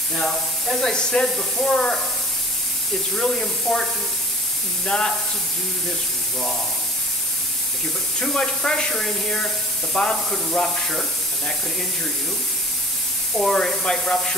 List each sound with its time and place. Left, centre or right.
0.1 s speech: centre
3.2 s speech: centre
4.8 s speech: centre
8.2 s speech: centre
13.4 s speech: centre